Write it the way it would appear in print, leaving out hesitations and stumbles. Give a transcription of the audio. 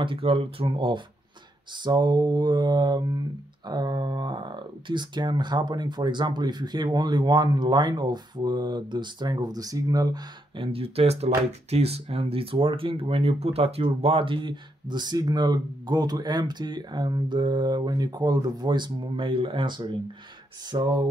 Turn off. So this can happening, for example, if you have only one line of the strength of the signal and you test like this and it's working, when you put at your body, the signal go to empty, and when you call, the voicemail answering. So.